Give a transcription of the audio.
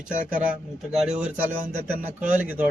विचार करा. तर गाडी वगैरे चालवल्यानंतर त्यांना कळेल की थोडं.